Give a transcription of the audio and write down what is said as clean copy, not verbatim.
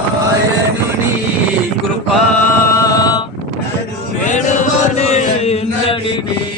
ఆయను నీ కృపా. విడువను ఎన్నటికీ.